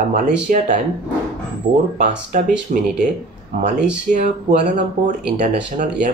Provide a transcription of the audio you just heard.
Malaysia time ভোর 5টা 20 মিনিটে Malaysia Kuala Lumpur international.